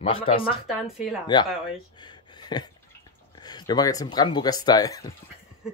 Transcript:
Macht das. Ihr macht da einen Fehler bei euch. Wir machen jetzt den Brandenburger Style.